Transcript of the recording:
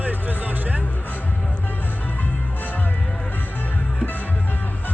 Przez 8?